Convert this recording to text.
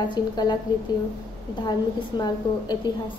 प्राचीन कलाकृतियों, धार्मिक स्मारकों, ऐतिहासिक।